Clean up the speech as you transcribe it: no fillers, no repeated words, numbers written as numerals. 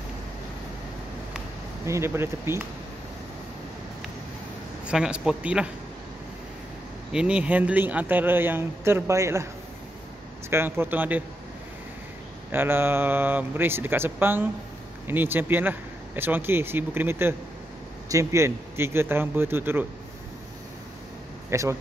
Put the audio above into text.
Ini daripada tepi. Sangat sporty lah. Ini handling antara yang terbaik lah sekarang Proton ada. Dalam race dekat Sepang, ini champion lah. S1K 1000 km champion 3 tahun berturut-turut. S1K.